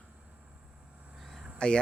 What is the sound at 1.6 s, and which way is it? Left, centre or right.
Speech, left.